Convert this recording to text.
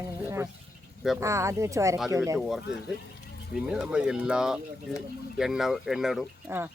Paper. അത് വെച്ച് അത് വെച്ച് ഉരയ്ക്കുമല്ലേ? ഉരച്ചിട്ട് പിന്നെ നമ്മൾ എല്ലാ ഈ എണ്ണ ഇടും.